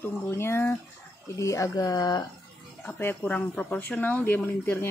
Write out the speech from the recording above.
Tumbuhnya jadi agak apa ya, kurang proporsional dia melintirnya.